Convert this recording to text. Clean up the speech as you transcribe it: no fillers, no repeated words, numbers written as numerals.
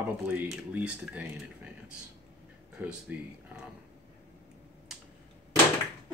Probably at least a day in advance, because the